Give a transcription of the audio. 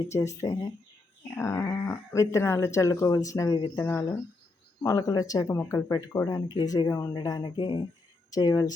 చేస్తే విత్తనాలు చల్లుకోవాల్సినవి విత్తనాలు మొలకలు వచ్చాక మొక్కలు పెట్టుకోవడానికి ఈజీగా ఉండడానికి చేయవలసిన.